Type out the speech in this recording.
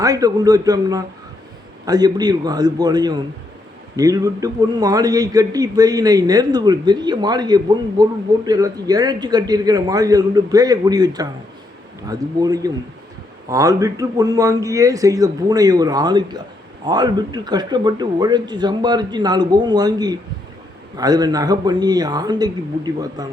நாய்கிட்ட கொண்டு வச்சோம்னா அது எப்படி இருக்கும்? அது போலையும் நீள் விட்டு பொன் மாளிகை கட்டி பேயினை நேர்ந்து பெரிய மாளிகை பொன் பொருள் போட்டு எல்லாத்தையும் இழைச்சி கட்டியிருக்கிற மாளிகை கொண்டு பேயை குடி வச்சாங்க. அது போலையும் ஆள் விற்று பொன் வாங்கியே செய்த பூனையை ஒரு ஆளுக்கு ஆள் விற்று கஷ்டப்பட்டு உழைச்சி சம்பாரித்து 4 பவுன் வாங்கி அதில் நகை பண்ணி ஆந்தைக்கு பூட்டி பார்த்தாங்க.